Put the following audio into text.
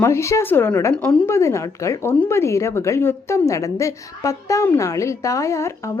மகிஷாசுரனுடன் 9 நாட்கள் 9 இரவுகள் யுத்தம் நடந்து 10ஆம் நாளில் தாயார்